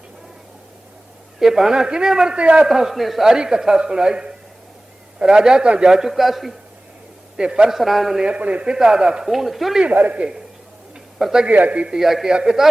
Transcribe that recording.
ایہہ بھانا کیویں ورتیا؟ تاں اس نے ساری کتھا سنائی۔ راجہ تاں جا چکا سی تے پرسرام نے اپنے پتا دا خون چلھی بھر کے پرتگیا کیتی، آکھیا، پتا۔